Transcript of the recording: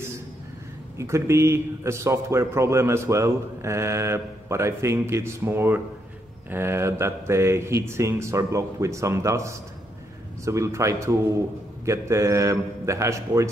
It could be a software problem as well, but I think it's more that the heat sinks are blocked with some dust. So we'll try to get the hashboard.